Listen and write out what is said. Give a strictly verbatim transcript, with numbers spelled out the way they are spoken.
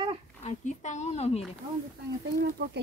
Aquí están unos, mire. ¿Dónde están? Enséñame porque